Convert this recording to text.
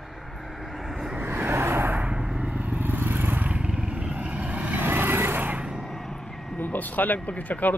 نو بس خلک پکې چکر.